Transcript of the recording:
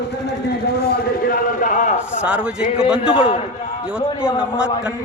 ಸಾರ್ವಜನಿಕ ಬಂಧುಗಳು ಇವತ್ತು ನಮ್ಮ ಕಣ್ಣ.